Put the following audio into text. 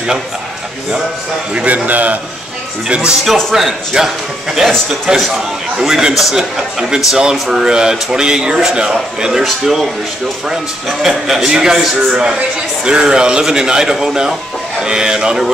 Yep. We've been We're still friends. Yeah. That's the testimony. And we've been selling for 28 years now, and they're still friends. And you guys are they're living in Idaho now, and on their way.